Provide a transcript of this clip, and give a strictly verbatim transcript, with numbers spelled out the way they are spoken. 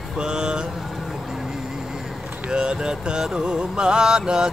ファニー、あなたの眼。